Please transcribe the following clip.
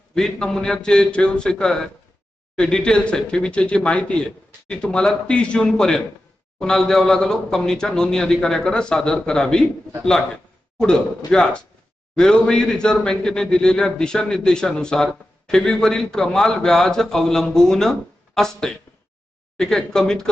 विहित नमुन्यात जे ठेव ते डिटेल्स आहेत, ठेवीचे जी माहिती आहे, ती तुम्हाला 30 जून पर्यंत कोणाला द्यावं लागेल? कंपनीच्या नोंदणी अधिकाऱ्याकडे सादर करावी लागेल. पुढं व्याज. वेळोवेळी रिझर्व्ह बँकेने दिलेल्या दिशानिर्देशानुसार ठेवीवरील कमाल व्याज अवलंबून असते. ठीक आहे, कमीत.